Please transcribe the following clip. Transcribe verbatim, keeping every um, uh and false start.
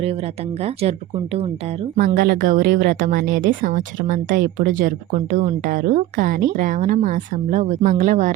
వ్రతంగా జరుపుకుంటూ ఉంటారు. మంగళ గౌరీ వ్రతం అనేది సంవత్సరం అంతా ఎప్పుడు జరుపుకుంటూ ఉంటారు. కానీ శ్రావణ మాసంలో మంగళవారం.